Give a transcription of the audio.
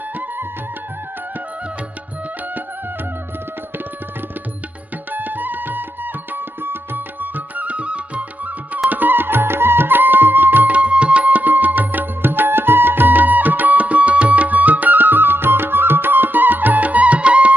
(no speech)